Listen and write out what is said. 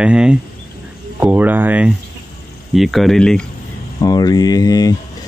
है कोहड़ा है, ये करेले और ये है।